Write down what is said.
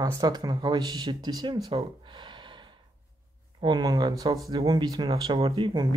Остатканы қалай шешеді десе, мысалы, 10 мыңға, мысалы, сізде 15 000 ақша бар дейік, оны.